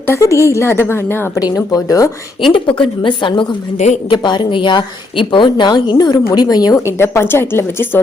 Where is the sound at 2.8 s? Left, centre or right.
Left.